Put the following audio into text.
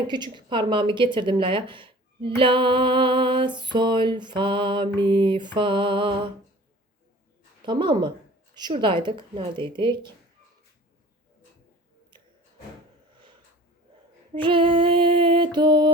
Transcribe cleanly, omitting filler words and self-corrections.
Küçük parmağımı getirdim la'ya. La, sol, fa, mi, fa. Tamam mı? Şuradaydık. Neredeydik? Re, do.